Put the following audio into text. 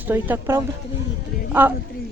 Стоїть так, правда? 3 літри. А